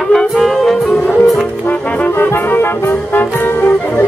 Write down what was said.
(no speech)